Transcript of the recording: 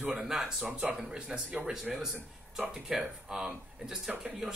Do it or not. So I'm talking to Rich, and I said, yo, Rich, man, listen, talk to Kev, and just tell Kev, you know,